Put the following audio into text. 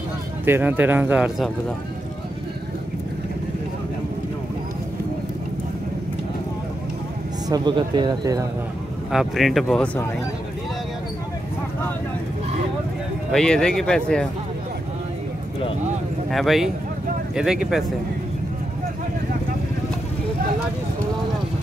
13-13 ہزار سب دا۔ سب کا 13-13 ہزار۔ آہ پرنٹ بہت سوہنا ای۔ بھائی، ایہدے کی پیسے آ؟ ہیں بھائی، ایہدے کی پیسے؟